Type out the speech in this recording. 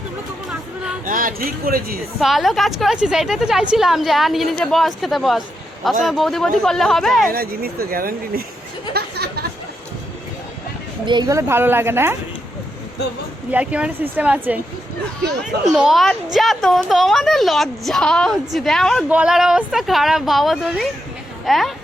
হ্যাঁ, ঠিক করেছিস। ভালো কাজ করেছিস, এটাই তো চাইছিলাম যে হ্যাঁ, নিজে নিজে বস, খেতে বস। সবসময় বৌদি বৌদি করলে হবে? চায়না জিনিস তো গ্যারান্টি নেই। এইগুলো ভালো লাগে না, হ্যাঁ? ইয়ার কি একটা সিস্টেম আছে। লজ্জা তো তোমাদের লজ্জা হচ্ছে। দেখ আমার গলার অবস্থা খারাপ, ভাবো তুমি। হ্যাঁ।